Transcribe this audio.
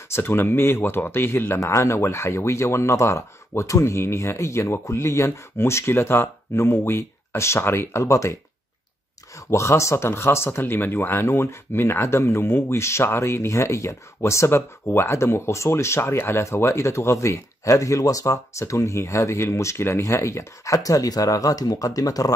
ستنميه وتعطيه اللمعان والحيوية والنضارة، وتنهي نهائيا وكليا مشكلة نمو الشعر البطيء، وخاصة لمن يعانون من عدم نمو الشعر نهائيا، والسبب هو عدم حصول الشعر على فوائد تغذية. هذه الوصفة ستنهي هذه المشكلة نهائيا، حتى لفراغات مقدمة الرأس.